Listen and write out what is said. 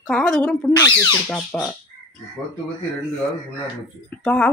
காது ஊரம் புண்ணாக்கி வச்சிருக்கா அப்பா. கொத்து கொத்தி ரெண்டு காலும் புண்ணா போச்சு. பாவம்.